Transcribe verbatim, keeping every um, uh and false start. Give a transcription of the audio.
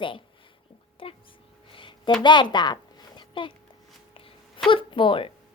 De verdad. De verdad. Fútbol.